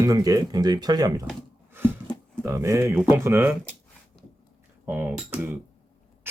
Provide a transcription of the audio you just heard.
게 굉장히 편리합니다. 그 다음에 이 펌프는 그